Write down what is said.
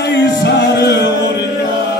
سر.